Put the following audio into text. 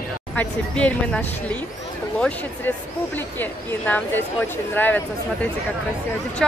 А теперь мы нашли площадь Республики, и нам здесь очень нравится. Смотрите, как красиво. Девчонки.